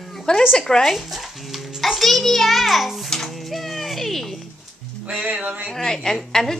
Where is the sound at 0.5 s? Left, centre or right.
Centre.